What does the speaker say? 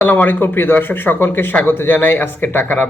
আসসালামু আলাইকুম প্রিয় দর্শক, সকলকে স্বাগত জানাই আজকে টাকার।